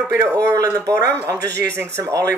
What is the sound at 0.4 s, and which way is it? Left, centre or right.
Speech, right.